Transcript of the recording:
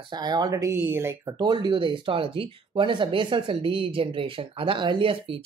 I already like told you the histology. One is a basal cell degeneration, அதான் earliest feature.